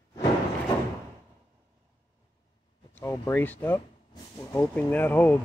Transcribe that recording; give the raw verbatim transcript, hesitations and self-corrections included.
It's all braced up. We're hoping that holds.